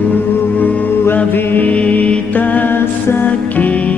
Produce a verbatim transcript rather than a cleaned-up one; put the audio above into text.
Tua vita saki.